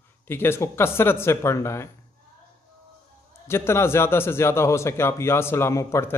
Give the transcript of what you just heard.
ठीक है, इसको कसरत से पढ़ना है, जितना ज़्यादा से ज़्यादा हो सके आप या सलामो पढ़ते।